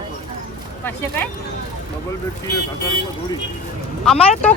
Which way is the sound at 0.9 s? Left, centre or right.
Centre.